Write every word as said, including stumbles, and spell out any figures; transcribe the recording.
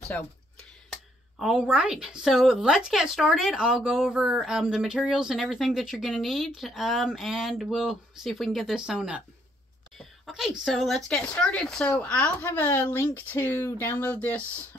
So, all right, so let's get started. I'll go over um, the materials and everything that you're gonna need, um, and we'll see if we can get this sewn up. Okay, so let's get started. So I'll have a link to download this.